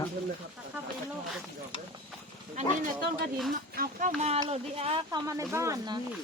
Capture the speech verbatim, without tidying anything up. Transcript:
เข้าไปโลก อันนี้เนี่ยต้นกระถินเอาเข้ามาโหลดดีอาเข้ามาในบ้านนะ